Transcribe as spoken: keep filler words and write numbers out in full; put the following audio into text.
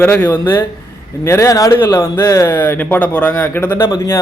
பிறகு வந்து நிறையா நாடுகளில் வந்து நிப்பாட்ட போகிறாங்க. கிட்டத்தட்ட பார்த்தீங்க.